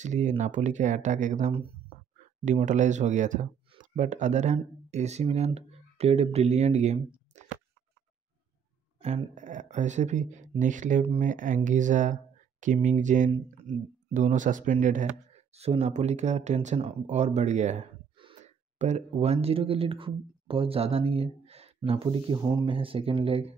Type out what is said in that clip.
इसलिए नापोली का अटैक एकदम डिमोटलाइज हो गया था। But other hand AC Milan played a brilliant game. And वैसे भी नेक्स्ट लेग में एंगीजा, किमिंग जेन दोनों सस्पेंडेड है, सो नापोली का टेंशन और बढ़ गया है। पर 1-0 के लीड खूब बहुत ज़्यादा नहीं है, नापोली के होम में है सेकेंड लेग।